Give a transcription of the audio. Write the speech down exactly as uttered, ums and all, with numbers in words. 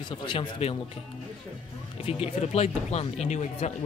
Yourself a chance to be unlucky. If he if he'd have played the plan, he knew exactly.